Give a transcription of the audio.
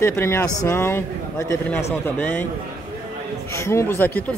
Ter premiação, vai ter premiação também. Chumbos aqui, tudo.